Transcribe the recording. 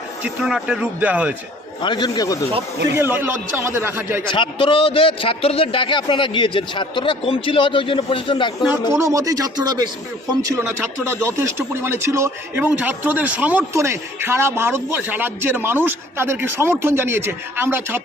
চিত্রনাট্যের রূপ দেওয়া হয়েছে। আরেকজনকে কত সব থেকে লজ্জা আমাদের রাখার জায়গা। ছাত্রদের ডাকে আপনারা গিয়েছেন, ছাত্ররা কম ছিল হয়তো, ওই জন্য প্রশাসন ডাকতে না, কোনো মতেই ছাত্ররা বেশ কম ছিল না, ছাত্ররা যথেষ্ট পরিমাণে ছিল এবং ছাত্রদের সমর্থনে সারা ভারতবর্ষ, সারা রাজ্যের মানুষ তাদেরকে সমর্থন জানিয়েছে। আমরা ছাত্র।